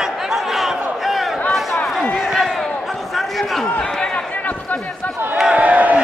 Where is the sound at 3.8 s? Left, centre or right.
Centre.